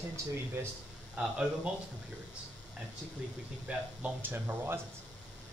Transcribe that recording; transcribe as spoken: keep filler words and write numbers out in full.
Tend to invest uh, over multiple periods, and particularly if we think about long-term horizons.